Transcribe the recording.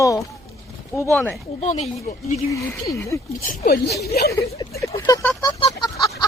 5번에. 5번에 2번. 이게 왜 피 있네? 미친 거 아니야?